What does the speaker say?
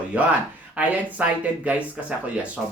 Yon. I am excited guys kasi ako, yes,